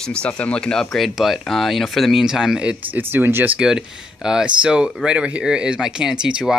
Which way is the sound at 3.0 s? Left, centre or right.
Right.